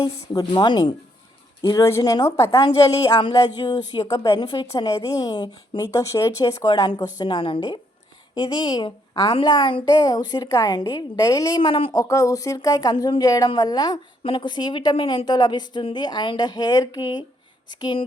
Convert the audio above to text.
Good morning. ఈరోజు నేను Patanjali Amla juice యొక్క బెనిఫిట్స్ అనేది మీతో షేర్ చేసుకోవడానికి వస్తున్నానండి. ఇది ఆమ్లా అంటే ఉసిరికాయ అండి. డైలీ మనం ఒక ఉసిరికాయ కన్జ్యూమ్ చేయడం వల్ల మనకు సి విటమిన్ ఎంతో లభిస్తుంది అండ్ హెయిర్కి, స్కిన్.